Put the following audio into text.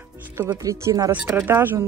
Чтобы прийти на распродажу.